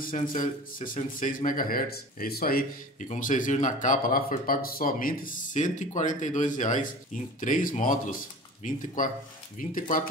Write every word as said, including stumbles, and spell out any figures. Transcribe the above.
sessenta e seis megahertz. É isso aí. E como vocês viram na capa lá, foi pago somente cento e quarenta e dois reais em três módulos, vinte e quatro, vinte e quatro.